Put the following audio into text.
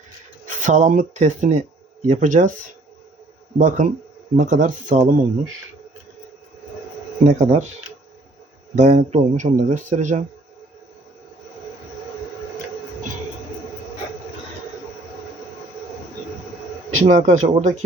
Sağlamlık testini yapacağız. Bakın ne kadar sağlam olmuş. Ne kadar dayanıklı olmuş onu da göstereceğim. Şimdi arkadaşlar oradaki